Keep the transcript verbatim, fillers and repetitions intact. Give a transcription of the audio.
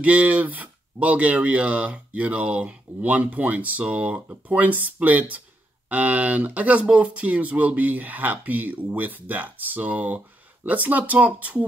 Give Bulgaria, you know, one point. So the point split, and I guess both teams will be happy with that. So let's not talk too